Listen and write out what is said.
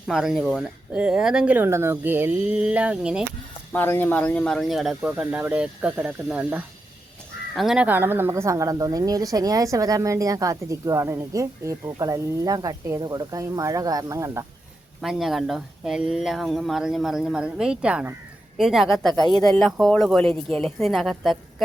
മറിഞ്ഞു പോകുന്നത്. ഏതെങ്കിലും ഉണ്ടോ നോക്കി, എല്ലാം ഇങ്ങനെ മറിഞ്ഞ് മറിഞ്ഞ് മറിഞ്ഞ് കിടക്കുക. കണ്ടോ, അവിടെയൊക്കെ കിടക്കുന്നത് കണ്ടോ. അങ്ങനെ കാണുമ്പോൾ നമുക്ക് സങ്കടം തോന്നും. ഇനി ഒരു ശനിയാഴ്ച വരാൻ വേണ്ടി ഞാൻ കാത്തിരിക്കുവാണ്. എനിക്ക് ഈ പൂക്കളെല്ലാം കട്ട് ചെയ്ത് കൊടുക്കാം. ഈ മഴ കാരണം കണ്ടോ, മഞ്ഞ കണ്ടോ, എല്ലാം അങ്ങ് മറിഞ്ഞ് മറിഞ്ഞ് മറിഞ്ഞ് വെയിറ്റാണ്. ഇതിനകത്തൊക്കെ ഇതെല്ലാം ഹോള് പോലെ ഇരിക്കുകയല്ലേ, ഇതിനകത്തൊക്കെ.